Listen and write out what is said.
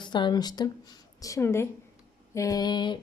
Göstermiştim. Şimdi.